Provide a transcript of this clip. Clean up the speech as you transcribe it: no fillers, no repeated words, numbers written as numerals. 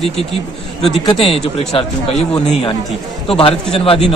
तरीके की जो दिक्कतें हैं जो परीक्षार्थियों का ये वो नहीं आनी थी। तो भारत की जनवादी।